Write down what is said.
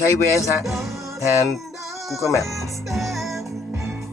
ช้ Waze ฮะแทน Google Map.